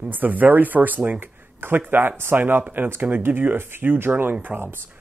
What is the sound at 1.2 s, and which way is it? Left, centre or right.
Speech, right.